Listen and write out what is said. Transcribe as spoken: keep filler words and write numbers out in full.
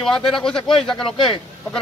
Va a tener la consecuencia, que lo que es. Porque